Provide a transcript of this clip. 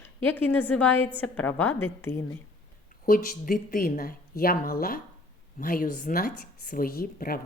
Який називається "Права дитини". Хоч дитина я мала, маю знать свої права.